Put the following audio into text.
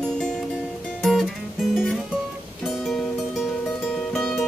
(no speech)